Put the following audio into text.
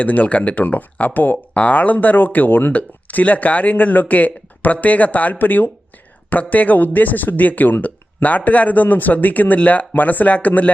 നിങ്ങൾ കണ്ടിട്ടുണ്ടോ? അപ്പോൾ ആളും തരമൊക്കെ ഉണ്ട്. ചില കാര്യങ്ങളിലൊക്കെ പ്രത്യേക താല്പര്യവും പ്രത്യേക ഉദ്ദേശശുദ്ധിയൊക്കെ ഉണ്ട്. നാട്ടുകാരിതൊന്നും ശ്രദ്ധിക്കുന്നില്ല, മനസ്സിലാക്കുന്നില്ല.